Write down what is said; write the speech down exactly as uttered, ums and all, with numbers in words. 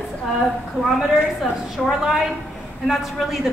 Of kilometers of shoreline, and that's really the